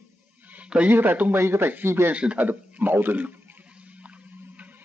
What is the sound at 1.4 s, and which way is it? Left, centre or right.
Speech, right.